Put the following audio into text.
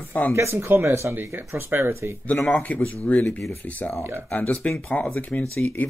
Fun. Get some commerce, Andy. Get prosperity. The Newmarket was really beautifully set up. Yeah. And just being part of the community, even